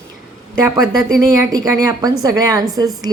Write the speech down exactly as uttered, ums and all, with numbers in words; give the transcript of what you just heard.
त्या पद्धतीने या ठिकाणी आपण सगळे आन्सर्स.